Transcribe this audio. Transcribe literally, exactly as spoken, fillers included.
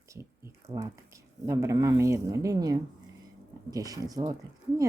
I klapki. Dobra, mamy jedną linię. dziesięć złotych. Nie.